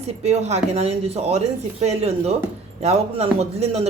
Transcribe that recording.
ಸಿಪ್ಪೆಯು ಹಾಗೆ ನಾನು ಒಂದು ದಿವಸ ಆರೆಂಜ್ ಸಿಪ್ಪೆಯಲ್ಲಿ ಒಂದು ಯಾವಾಗಲೂ ನಾನು ಮೊದಲಿಂದ ಒಂದು.